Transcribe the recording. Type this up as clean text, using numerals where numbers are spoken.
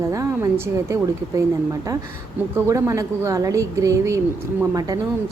కదా, మంచిగా అయితే ఉడికిపోయింది అనమాట. ముక్క కూడా మనకు already gravy mutton.